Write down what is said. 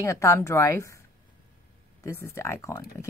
A thumb drive, this is the icon. Okay.